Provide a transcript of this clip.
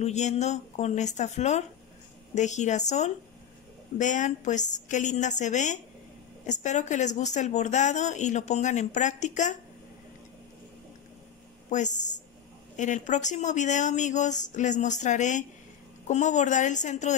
Concluyendo con esta flor de girasol. Vean pues qué linda se ve. Espero que les guste el bordado y lo pongan en práctica. Pues en el próximo video, amigos, les mostraré cómo bordar el centro.